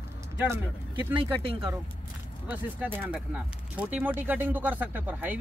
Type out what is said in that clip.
जड़ में। कितनी कटिंग करो, बस इसका ध्यान रखना। छोटी मोटी कटिंग तो कर सकते हो, पर हैवी।